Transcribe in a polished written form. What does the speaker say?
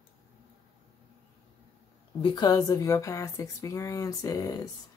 Because of your past experiences.